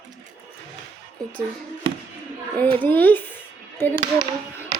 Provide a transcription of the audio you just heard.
এই যে রিস।